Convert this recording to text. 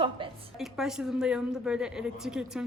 Sohbet. İlk başladığımda yanımda böyle elektrik elektronik.